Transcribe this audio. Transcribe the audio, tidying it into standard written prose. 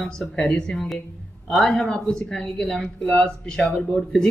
आप सब खैरियत से होंगे। आज हम आपको सिखाएंगे कि 11th class Peshawar board physics।